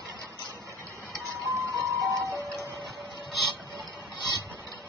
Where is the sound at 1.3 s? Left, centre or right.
Right.